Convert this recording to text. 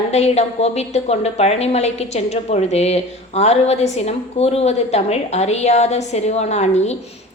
தந்தையிடம் கோபித்து கொண்டு பழனிமலைக்குச் சென்ற பொழுது, ஆறுவது சினம் கூறுவது தமிழ் அறியாத சிறுவனா நீ?